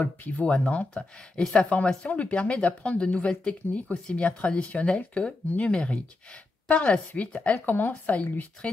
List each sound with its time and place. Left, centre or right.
0.0 s speech: centre